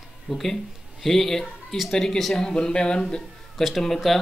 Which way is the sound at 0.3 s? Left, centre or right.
Centre.